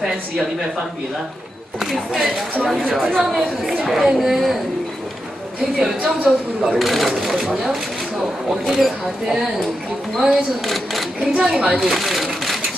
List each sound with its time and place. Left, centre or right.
1.8 s speech: centre
5.8 s speech: centre
11.3 s a woman's voice: centre
11.9 s a sound: centre